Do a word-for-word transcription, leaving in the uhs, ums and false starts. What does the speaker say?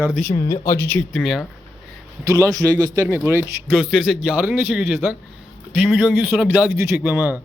Kardeşim ne acı çektim ya. Dur lan, şurayı göstermeyek. Orayı ç- gösterirsek yarın ne çekeceğiz lan? bir milyon gün sonra bir daha video çekmem ha.